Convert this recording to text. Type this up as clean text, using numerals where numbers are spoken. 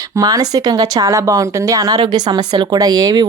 మానసికంగా చాలా బాగుంటుంది. అనారోగ్య సమస్యలు కూడా ఏవి.